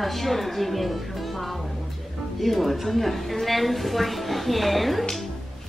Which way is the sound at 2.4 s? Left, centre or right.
Centre.